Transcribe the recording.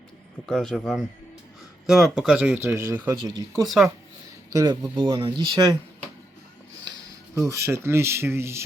Pokażę wam. To wam pokażę jutro, jeżeli chodzi o dzikusa. Tyle by było na dzisiaj. Tu wszedł liść, widzicie.